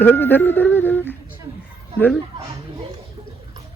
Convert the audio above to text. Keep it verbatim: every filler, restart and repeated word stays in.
ধরবি ধরবি ধরবি ধরবি ধরবি।